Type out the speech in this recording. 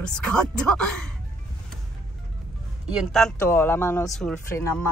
Cruscotto. Io intanto ho la mano sul freno a mano.